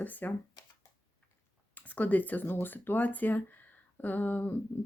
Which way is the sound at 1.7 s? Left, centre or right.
Left.